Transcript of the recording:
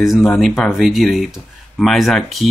Vezes não dá nem para ver direito. Mas aqui.